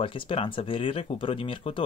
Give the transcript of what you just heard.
Qualche speranza per il recupero di Mirko.